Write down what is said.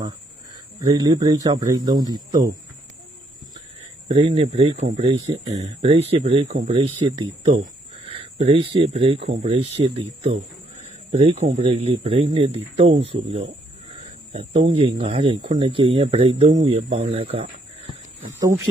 ဘရိတ်4ဘရိတ်6ဘရိတ်3ဒီ3ဘရိတ်2ဘရိတ်ခွန်ဘရိတ်8အန်ဘရိတ်8ဘရိတ်ခွန်ဘရိတ်8ဒီ3ဘရိတ်8ဘရိတ်ခွန်ဘရိတ်8ဒီ3ဘရိတ်ခွန်ဘရိတ်4ဘရိတ်2ဒီ3ဆိုပြီးတော့3ချိန်5ချိန်9ချိန်ရဲ့ဘရိတ်3ခုရဲ့ပေါင်းလက်က3ဖြစ်။